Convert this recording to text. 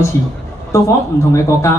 次，到訪唔同嘅國家。